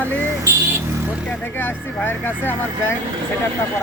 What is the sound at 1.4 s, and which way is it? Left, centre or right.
Speech, left.